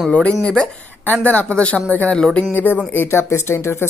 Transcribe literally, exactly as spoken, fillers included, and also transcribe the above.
Loading নেবে and then আপনাদের সামনে এখানে লোডিং নেবে এবং এইটা পেজটা ইন্টারফেস।